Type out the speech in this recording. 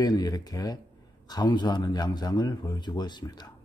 이렇게 감소하는 양상을 보여주고 있습니다.